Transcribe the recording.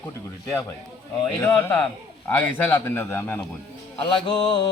কোটি কোটি টাকা পাই। ও, এটা হতাম। আগে চাই লাতেন না আমি আনো বল। আল্লাহ গো।